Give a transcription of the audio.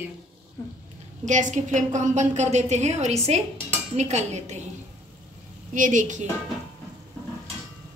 Gas की flame को हम बंद कर देते हैं और इसे निकाल लेते हैं। ये देखिए।